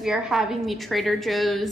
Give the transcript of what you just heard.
We are having the Trader Joe's